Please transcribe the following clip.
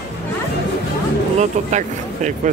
Ну, то так, як ви.